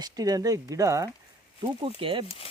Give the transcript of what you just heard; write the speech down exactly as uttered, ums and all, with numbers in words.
ಎಷ್ಟಿದೆ ಅಂದರೆ ಗಿಡ ತೂಕಕ್ಕೆ.